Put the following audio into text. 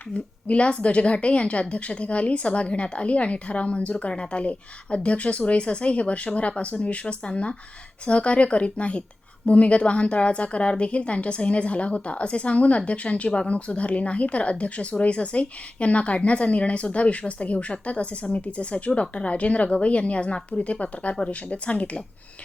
विलास गजघाटे यांच्या अध्यक्षतेखाली सभा घेण्यात आली आणि ठराव मंजूर करण्यात आले. अध्यक्ष सुरई ससई हे वर्षभरापासून विश्वस्तांना सहकार्य करीत नाहीत. भूमिगत वाहनतळाचा करार देखील त्यांच्या सहीने झाला होता, असे सांगून अध्यक्षांची वागणूक सुधारली नाही तर अध्यक्ष सुरई ससई यांना काढण्याचा निर्णयसुद्धा विश्वस्त घेऊ शकतात, असे समितीचे सचिव डॉ. राजेंद्र गवई यांनी आज नागपूर इथे पत्रकार परिषदेत सांगितलं.